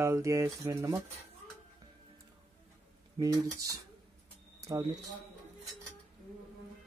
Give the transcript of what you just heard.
डाल दिया है इसमें नमक, मिर्च, लाल मिर्च।